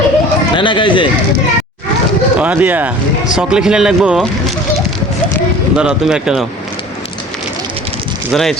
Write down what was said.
না না গাইছে। ও হাদিয়া, চকলেট খেলে লাগবো, ধরো তুমি একটা নাও। জোনাইদ।